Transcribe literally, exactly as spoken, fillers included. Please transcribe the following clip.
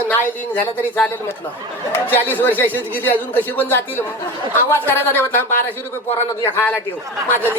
नाही लिंक झालं तरी चालेल म्हटलं. चाळीस वर्षाचीच गेली, अजून कशी पण जातील. आवाज करायचा नाही म्हटलं. बाराशे रुपये पोरांना तुझ्या खायला ठेव माझं.